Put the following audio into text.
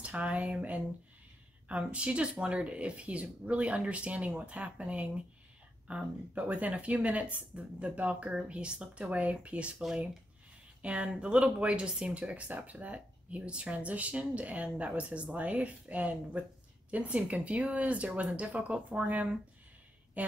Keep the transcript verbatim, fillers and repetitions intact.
Time, and um, she just wondered if he's really understanding what's happening. Um, but within a few minutes, the, the Belker, he slipped away peacefully. And the little boy just seemed to accept that he was transitioned and that was his life, and with didn't seem confused. It wasn't difficult for him.